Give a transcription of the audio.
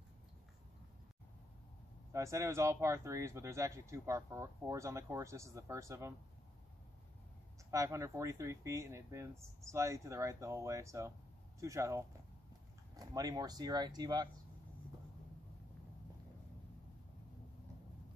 So I said it was all par threes, but there's actually two par fours on the course. This is the first of them. 543 feet, and it bends slightly to the right the whole way, so two-shot hole. Muddy Moor C right tee box.